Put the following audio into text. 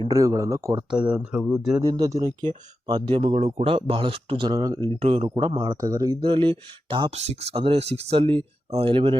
ಇಂಟರ್ವ್ಯೂಗಳನ್ನು ಕೊಡ್ತಾ ಇದ್ದಾರೆ ಅಂತ ಹೇಳ್ಬೋದು. ದಿನದಿಂದ ದಿನಕ್ಕೆ ಮಾಧ್ಯಮಗಳು ಕೂಡ ಬಹಳಷ್ಟು ಜನರ ಇಂಟರ್ವ್ಯೂನು ಕೂಡ ಮಾಡ್ತಾ ಇದ್ದಾರೆ. ಇದರಲ್ಲಿ ಟಾಪ್ 6 ಅಂದರೆ 6ಅಲ್ಲಿ ಎಲಿಮಿನೇಟ್.